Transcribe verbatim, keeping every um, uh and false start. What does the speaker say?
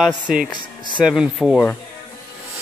Six seven four.